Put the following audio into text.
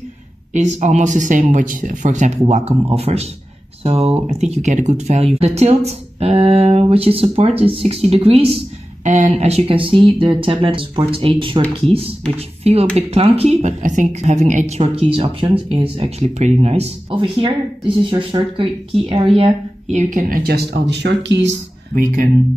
Is almost the same which, for example, Wacom offers. So I think you get a good value. The tilt, which it supports, is 60 degrees. And as you can see, the tablet supports 8 short keys, which feel a bit clunky, but I think having 8 short keys options is actually pretty nice. Over here, this is your short key area. Here you can adjust all the short keys. We can